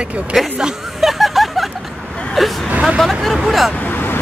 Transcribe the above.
Yok ya. Ha, balıkları bırak.